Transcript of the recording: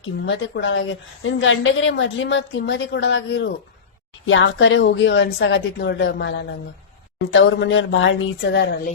ಕಿಮ್ಮತೆ ಕೊಡಲಾಗಿರು. ನಿನ್ ಗಂಡಗರೆ ಮೊದ್ಲಿ ಮಾತ್ ಕಿಮ್ಮತೆ ಕೊಡಲಾಗಿರು. ಯಾಕರೆ ಹೋಗಿ ಅನ್ಸಾಕತ್ತಿತ್ ನೋಡ ಮಾಲ ನಂಗ. ತವ್ರ ಮನೆಯವ್ರ ಬಾಳ್ ನೀಚ್ ಅದಾರಲ್ಲಿ.